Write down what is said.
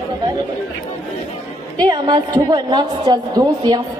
ཏེ་ཨ་མས་ཕྲུ་གུ་ནགས་ཅས་དུངས་ཡང་